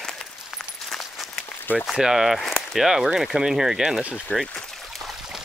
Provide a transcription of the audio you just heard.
But yeah, we're gonna come in here again. This is great.